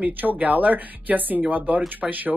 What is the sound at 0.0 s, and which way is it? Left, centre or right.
Speech, right.